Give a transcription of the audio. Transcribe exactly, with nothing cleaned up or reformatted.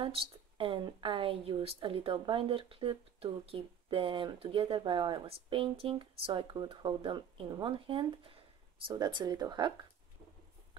And I used a little binder clip to keep them together while I was painting, so I could hold them in one hand. So that's a little hack.